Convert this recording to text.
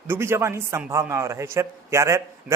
ડૂબી જવાની સંભાવનાઓ રહે છે. ત્યારે.